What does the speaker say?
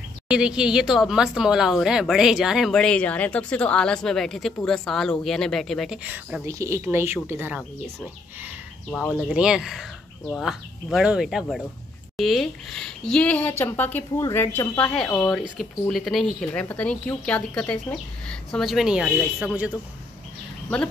ये देखिए, ये तो अब मस्त मौला हो रहे हैं, बढ़े ही जा रहे हैं, बढ़े ही जा रहे हैं। तब से तो आलस में बैठे थे, पूरा साल हो गया ना बैठे बैठे। और अब देखिए एक नई शूट इधर आ गई है इसमें, वाह लग रही हैं, वाह बढ़ो बेटा बढ़ो। ये है चंपा के फूल, रेड चंपा है और इसके फूल इतने ही खिल रहे हैं, पता नहीं क्यों, क्या दिक्कत है इसमें, समझ में नहीं आ रही भाई सब मुझे तो।